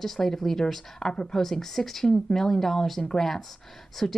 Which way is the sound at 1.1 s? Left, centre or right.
Centre.